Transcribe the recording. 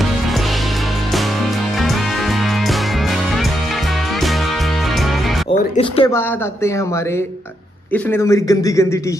और इसके बाद आते हैं हमारे, इसने तो मेरी गंदी गंदी टी।